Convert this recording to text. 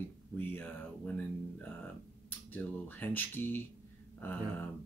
We went and did a little Henschke.